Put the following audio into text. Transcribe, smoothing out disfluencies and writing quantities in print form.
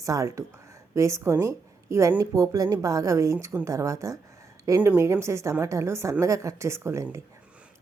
Salt వేసుకొని ఇవన్నీ పోపులన్నీ బాగా వేయించుకున్న తర్వాత 2 మీడియం సైజ్ టమాటాలు సన్నగా కట్ చేసుకోవాలండి.